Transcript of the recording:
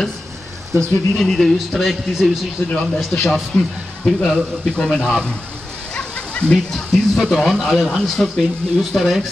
Dass wir wieder in Niederösterreich diese österreichischen Seniorenmeisterschaften bekommen haben. Mit diesem Vertrauen aller Landesverbänden Österreichs.